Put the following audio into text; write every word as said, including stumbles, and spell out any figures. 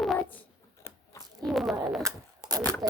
І у мене.